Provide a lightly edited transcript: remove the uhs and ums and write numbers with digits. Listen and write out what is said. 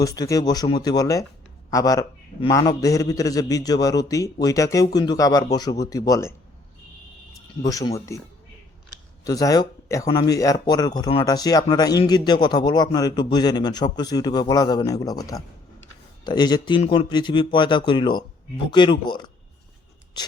বস্তুকে বসুমতী বলে। আবার মানব দেহের ভিতরে যে বীর্য বা রতি, ওইটাকেও কিন্তু আবার বসুমতী বলে, বসুমতী। তো যাই হোক, এখন আমি এর পরের ঘটনাটা আসি। আপনারা ইঙ্গিত দিয়ে কথা বলবো, আপনারা একটু বুঝে নেবেন, সব কিছু ইউটিউবে বলা যাবে না এগুলো কথা। তা এই যে তিন কোণ পৃথিবী পয়দা করিল বুকের উপর।